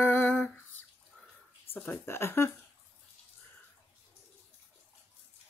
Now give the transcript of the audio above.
Stuff like that.